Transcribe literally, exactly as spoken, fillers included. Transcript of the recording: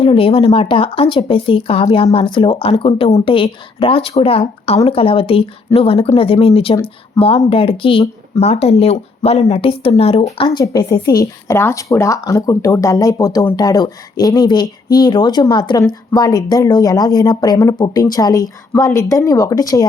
లేవనమాట అని చెప్పేసి కావ్య మనసులో అనుకుంటూ ఉంటే రాజ్ కూడా అవును కళావతి, నువ్వు అనుకున్నదేమే నిజం, మామ్ డాడ్కి మాటలు లేవు, వాళ్ళు నటిస్తున్నారు అని చెప్పేసేసి రాజ్ కూడా అనుకుంటూ డల్ అయిపోతూ ఉంటాడు. ఎనీవే ఈ రోజు మాత్రం వాళ్ళిద్దరిలో ఎలాగైనా ప్రేమను పుట్టించాలి, వాళ్ళిద్దరిని ఒకటి చేయాలి.